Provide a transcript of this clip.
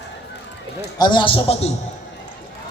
আমি আশাবাদী।